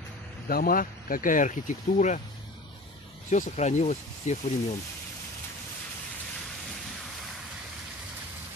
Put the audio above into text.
Дома, какая архитектура. Все сохранилось с тех времен.